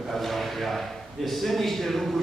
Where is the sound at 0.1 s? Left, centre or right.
Centre.